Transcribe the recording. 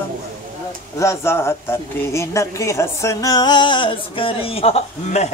रजा तकी नकी हसन अस्करी।